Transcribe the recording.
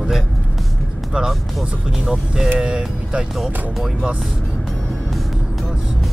で、そこから高速に乗ってみたいと思います。東。